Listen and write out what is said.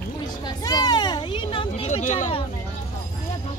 হ্যাঁ, এই নাম।